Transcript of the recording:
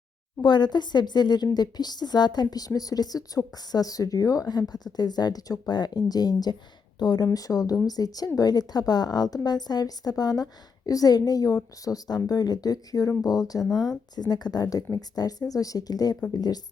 Bu arada sebzelerim de pişti. Zaten pişme süresi çok kısa sürüyor. Hem patatesler de çok bayağı ince ince doğramış olduğumuz için böyle tabağa aldım. Ben servis tabağına, üzerine yoğurtlu sostan böyle döküyorum bolcana. Siz ne kadar dökmek isterseniz o şekilde yapabilirsiniz.